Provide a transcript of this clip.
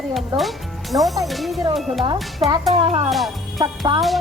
108 రోజుల శాకాహార సద్భావ.